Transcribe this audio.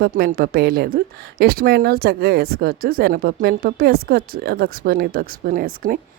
మినపప్పు వేయలేదు. ఇష్టమైన వాళ్ళు చక్కగా వేసుకోవచ్చు. శనగపప్పు మినపప్పు వేసుకోవచ్చు. అదొక స్పూన్ ఇదొక స్పూన్ వేసుకుని.